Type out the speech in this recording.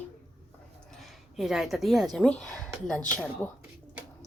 এই রায়তা দিয়ে আজ আমি লাঞ্চ সারবো।